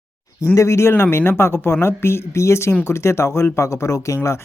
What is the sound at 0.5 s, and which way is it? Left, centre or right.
Speech, left.